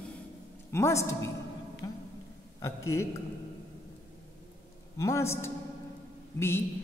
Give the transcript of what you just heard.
Must be. A cake must be.